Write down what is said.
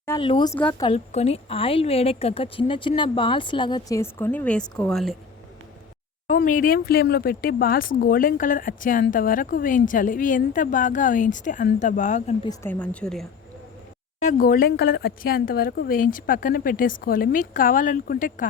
ఇలా లూజ్గా కలుపుకొని ఆయిల్ వేడెక్కాక చిన్న చిన్న బాల్స్ లాగా చేసుకొని వేసుకోవాలి. మీడియం ఫ్లేమ్లో పెట్టి balls golden colour వచ్చేంత వరకు వేయించాలి. ఇవి ఎంత బాగా వేయించితే అంత బాగా కనిపిస్తాయి మంచూరియా. ఇలా గోల్డెన్ కలర్ వచ్చేంత వరకు వేయించి పక్కన పెట్టేసుకోవాలి. మీకు కావాలనుకుంటే.